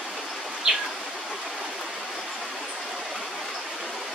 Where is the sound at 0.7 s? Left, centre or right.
Centre.